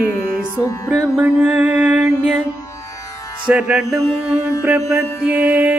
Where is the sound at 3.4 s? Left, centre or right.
Centre.